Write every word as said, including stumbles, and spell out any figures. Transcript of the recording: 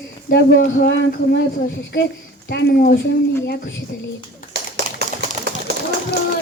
Доброго ранку, ми площачки, станемо розумні, як учителі. Доброго.